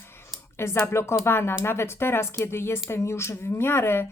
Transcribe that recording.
Zablokowana. Nawet teraz, kiedy jestem już w miarę